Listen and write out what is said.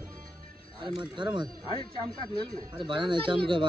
अरे मत कर मत। अरे चमकत नहीं। अरे बड़ा नहीं चमके।